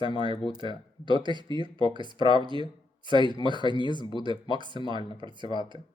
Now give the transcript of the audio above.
Це має бути до тих пір, поки справді цей механізм буде максимально працювати.